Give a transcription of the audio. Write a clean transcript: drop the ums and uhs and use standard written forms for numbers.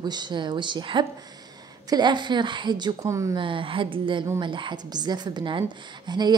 واش يحب. في الأخير حيجوكم هاد المملحات بزاف بنان. هنايا.